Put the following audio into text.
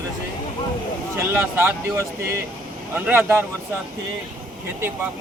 છેલ્લા 7 દિવસથી અનરાધાર વરસાદથી ખેતી પાક.